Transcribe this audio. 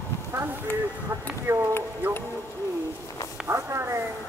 38秒42、アウターレーン。